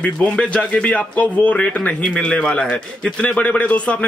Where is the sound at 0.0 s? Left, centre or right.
Centre.